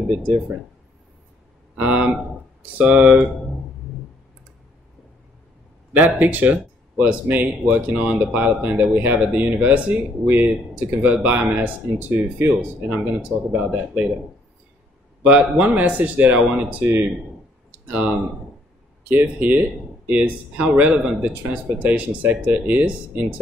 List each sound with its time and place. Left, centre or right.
1.8 s speech: right
5.9 s speech: right
15.2 s speech: right
17.6 s a sound: centre
19.0 s speech: right